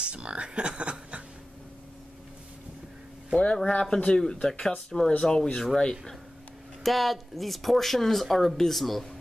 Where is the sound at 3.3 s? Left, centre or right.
Left.